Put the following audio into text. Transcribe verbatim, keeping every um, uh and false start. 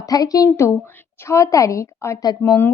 কিন্তু ছ তারিখ অর্থাৎ মঙ্গল।